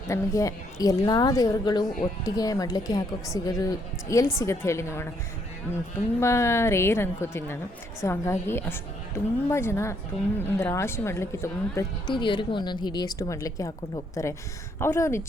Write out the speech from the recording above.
ನಮಗೆ ಎಲ್ಲ ದೇವರುಗಳು ಒಟ್ಟಿಗೆ ಮಡ್ಲಕ್ಕಿ ಹಾಕೋಕೆ ಸಿಗೋದು ಎಲ್ಲಿ ಸಿಗುತ್ತೆ ಹೇಳಿ ನೋಡೋಣ. ತುಂಬ ರೇರ್ ಅನ್ಕೋತೀನಿ ನಾನು. ಸೊ ಹಾಗಾಗಿ ಅಷ್ಟು ತುಂಬ ಜನ ಒಂದು ರಾಶಿ ಮಡ್ಲಕ್ಕಿ ತೊಗೊಂಡು ಪ್ರತಿ ದೇವರಿಗೂ ಒಂದೊಂದು ಹಿಡಿಯಷ್ಟು ಮಡ್ಲಕ್ಕಿ ಹಾಕ್ಕೊಂಡು ಹೋಗ್ತಾರೆ. ಅವ್ರವ್ರ.